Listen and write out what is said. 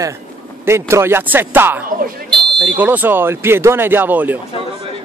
Dentro Iazzetta, pericoloso il piedone di Avolio.